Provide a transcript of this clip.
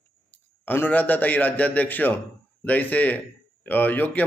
अनुराधाताई राज्याध्यक्ष जैसे योग्य.